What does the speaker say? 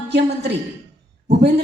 મુખ્યમંત્રી ભૂપેન્દ્ર.